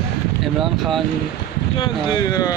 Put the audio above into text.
Imran Khan.